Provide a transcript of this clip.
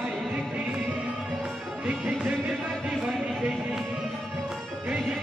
देखें, देखी जनता दीवानी कहीं कहीं।